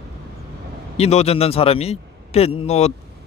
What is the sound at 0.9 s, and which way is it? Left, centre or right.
Speech, left.